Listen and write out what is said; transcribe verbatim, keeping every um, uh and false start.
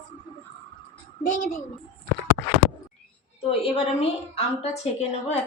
ভেঙে ভেঙে। তো এবার আমি আমটা ছেঁকে নেবো।